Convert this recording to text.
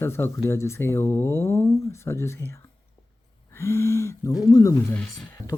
써서 그려주세요. 써주세요. 너무너무 잘했어요.